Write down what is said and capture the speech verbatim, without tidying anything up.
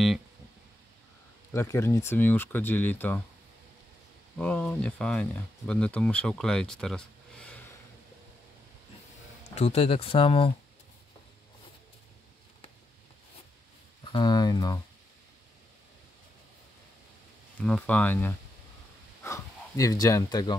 Lakiernicy mi uszkodzili to. O, nie fajnie. Będę to musiał kleić teraz. Tutaj tak samo. Ej no. No fajnie. Nie widziałem tego.